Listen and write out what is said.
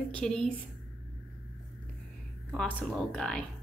Kitties. Awesome little guy.